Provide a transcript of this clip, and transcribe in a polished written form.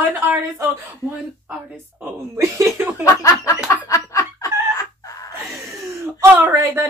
One artist only. One artist only. All right, that